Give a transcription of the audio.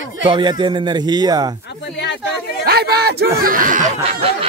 Todavía tiene energía. ¡Ay, va, Chuy!